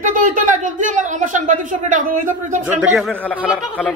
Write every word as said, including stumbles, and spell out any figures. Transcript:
এটা তো হইতো না, জলদি আমার আমার সাংবাদিক সবরে ডাকো। ওই তো দেখি আপনি খালা খালার খালার।